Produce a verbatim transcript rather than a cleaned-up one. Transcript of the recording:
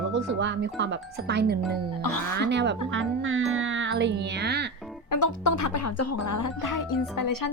เราก็รู้สึกว่ามีความแบบสไตล์เหนือๆแนวแบบล้านนาอะไรอย่างเงี้ย งั้นต้องต้องทักไปถามเจ้าของร้านแล้วได้ inspiration.